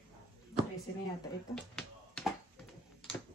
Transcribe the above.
Ready na yata ito.